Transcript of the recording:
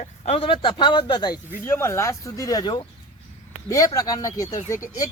અને હું તમને તફાવત બતાવીશ, વિડીયોમાં લાસ્ટ સુધી રહેજો. બે પ્રકારના ખેતર છે કે એક.